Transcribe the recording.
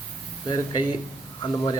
பேர் கை அந்த மாதிரி.